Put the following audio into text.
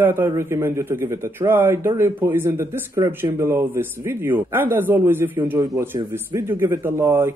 That I recommend you to give it a try. The repo is in the description below this video. And as always, if you enjoyed watching this video, give it a like.